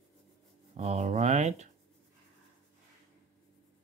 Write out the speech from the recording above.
All right.